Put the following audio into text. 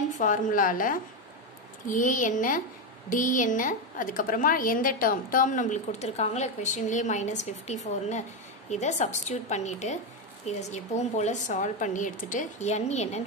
ஃபார்முலாவில் ஏ என்ன, டி என்ன, அதுக்கப்புறமா எந்த டேர்ம் நம்மளுக்கு கொடுத்துருக்காங்களே கொஷின்லேயே -54ன்னு, இதை சப்ஸ்டியூட் பண்ணிவிட்டு இதை எப்பவும் போல் சால்வ் பண்ணி எடுத்துகிட்டு என் என்னன்னு.